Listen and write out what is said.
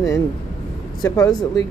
And supposedly